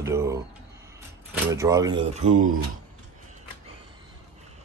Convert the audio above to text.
Door. And we're driving to the pool.